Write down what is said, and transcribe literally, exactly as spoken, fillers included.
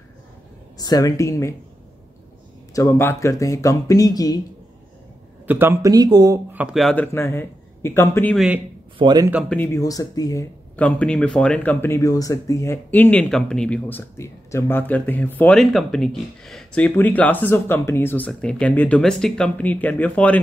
Seventeen में जब हम बात करते हैं कंपनी की, तो कंपनी को आपको याद रखना है कि कंपनी में फॉरेन कंपनी भी हो सकती है, कंपनी में फॉरेन कंपनी भी हो सकती है, इंडियन कंपनी भी हो सकती है। जब बात करते हैं फॉरेन कंपनी की, तो ये पूरी classes of companies हो सकती हैं। It can be a domestic company, it can be a foreign.